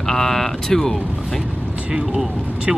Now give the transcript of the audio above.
2-2, I think. 2-2. 2